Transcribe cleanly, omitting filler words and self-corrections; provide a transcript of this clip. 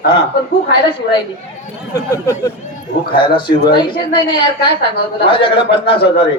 पण तू खायला शिवरायली. तू खायला शिवराय. पैसेच नाही ना यार, काय सांगावं तुला. माझ्याकडे 50,000 आहे.